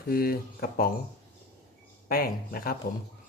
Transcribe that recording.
คือกระป๋อง แป้งนะครับผม